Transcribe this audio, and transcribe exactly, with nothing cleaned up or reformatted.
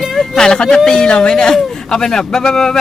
ถ่ายแล้วเขาจะตีเราไหมเนี่ย เอาเป็นแบบแบบแบบ